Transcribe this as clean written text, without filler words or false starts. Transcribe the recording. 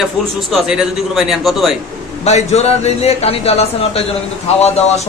ফুল সুস্থ আছে। এটা যদি কোনো ভাই নেন কত ভাই? ভাই জোড়া নিলে কানি ডাল আছে নটার জন্য, কিন্তু খাওয়া দাওয়া।